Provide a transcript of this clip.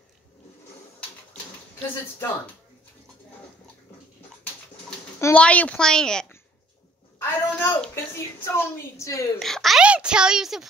Because it's done. Why are you playing it? I don't know, because you told me to. I didn't tell you to.